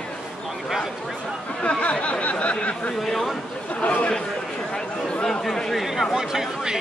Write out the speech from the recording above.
On the count of three. 3, lay on. 1, 2, 3. 1, 2, 3.